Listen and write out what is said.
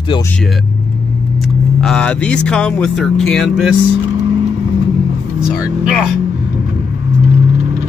Still shit. These come with their canvas. Sorry. Ugh.